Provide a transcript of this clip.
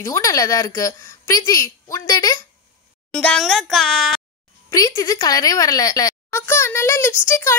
இதுவும் நல்லாதான் இருக்கு. பிரீத்தி உந்தடு. இந்தாங்கக்கா. பிரீத்தி இது கலரே வரல. அக்கா நல்லா லிப்ஸ்டிக்.